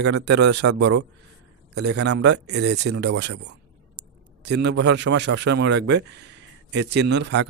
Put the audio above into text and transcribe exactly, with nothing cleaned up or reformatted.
এখানে তেরো হাজার সাত বড়, তাহলে এখানে আমরা এই যে চিহ্নটা বসাবো। চিহ্ন বসানোর সময় সবসময় মনে রাখবে এই চিহ্নর ফাঁক।